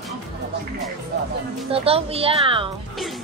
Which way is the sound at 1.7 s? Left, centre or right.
Right.